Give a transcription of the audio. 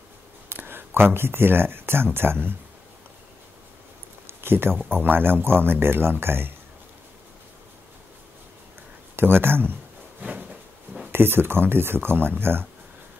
ความคิดที่แหละสร้างสรรค์ คิดออกมาแล้วก็ไม่เดือดร้อนใคร จนกระทั่ง ที่สุดของที่สุดของมันก็